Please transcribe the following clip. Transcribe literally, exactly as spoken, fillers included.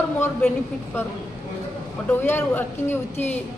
More benefit for, but we are working with the.